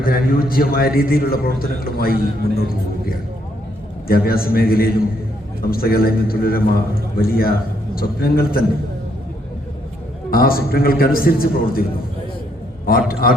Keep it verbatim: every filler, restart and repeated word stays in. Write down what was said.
അനുയോജ്യമായ രീതിയിലുള്ള പ്രവർത്തനങ്ങളുമായി മുന്നോട്ട് പോവുകയാണ്. വിദ്യാഭ്യാസ മേഖലയിലും സമസ്ത കേരള ജംഇയ്യത്തുൽ ഉലമ വലിയ സ്വപ്നങ്ങൾ തന്നെ, ആ സ്വപ്നങ്ങൾക്കനുസരിച്ച് പ്രവർത്തിക്കുന്നു. ആർട്ട്.